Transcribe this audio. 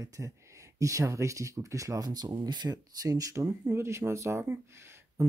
Ich habe richtig gut geschlafen, so ungefähr 10 Stunden, würde ich mal sagen. Und